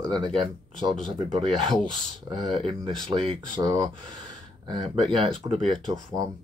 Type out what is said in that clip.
But then again, so does everybody else in this league. So, but yeah, it's going to be a tough one.